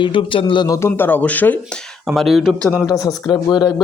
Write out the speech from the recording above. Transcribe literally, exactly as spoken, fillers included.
YouTube চ্যানেলে নতুন, তারা অবশ্যই আমার ইউটিউব চ্যানেলটা সাবস্ক্রাইব করে রাখবে।